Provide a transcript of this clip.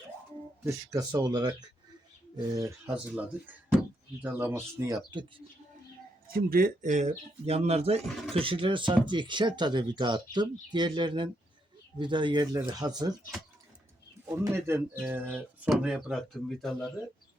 Dış kasa olarak hazırladık. Vidalamasını yaptık. Şimdi yanlarda köşelere sadece ikişer tane vida attım. Diğerlerinin vida yerleri hazır. Onu neden sonraya bıraktım vidaları?